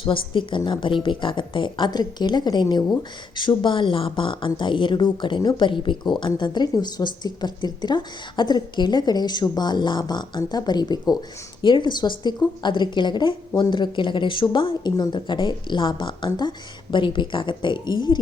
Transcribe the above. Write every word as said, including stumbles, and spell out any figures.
ಸ್ವಸ್ತಿಕನ್ನು ಬರಿಬೇಕಾಗತ್ತೆ. ಅದರ ಕೆಳಗಡೆ ನೀವು ಶುಭ ಲಾಭ ಅಂತ ಎರಡೂ ಕಡೆನೂ ಬರಿಬೇಕು. ಅಂತಂದರೆ ನೀವು ಸ್ವಸ್ತಿಕ್ ಬರ್ತಿರ್ತೀರ, ಅದರ ಕೆಳಗಡೆ ಶುಭ ಲಾಭ ಅಂತ ಬರಿಬೇಕು. ಎರಡು ಸ್ವಸ್ತಿಕು, ಅದರ ಕೆಳಗಡೆ ಒಂದರ ಕೆಳಗಡೆ ಶುಭ, ಇನ್ನೊಂದರ ಕಡೆ ಲಾಭ ಅಂತ ಬರಿಬೇಕಾಗತ್ತೆ. ಈ.